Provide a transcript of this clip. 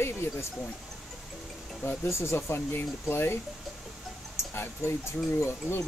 Baby at this point. But this is a fun game to play. I played through a little